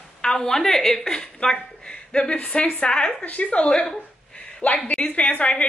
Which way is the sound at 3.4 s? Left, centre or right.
Left.